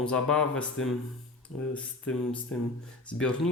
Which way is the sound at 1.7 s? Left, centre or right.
Centre.